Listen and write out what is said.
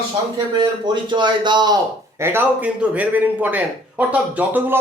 সংক্ষেপের পরিচয় দাও। এটাও কিন্তু very very important. অর্থাৎ যতগুলো